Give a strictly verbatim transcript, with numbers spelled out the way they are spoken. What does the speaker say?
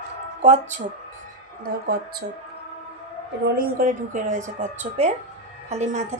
কচ্ছপ, দেখো কচ্ছপ রোলিং করে ঢুকে রয়েছে কচ্ছপের, খালি মাথা।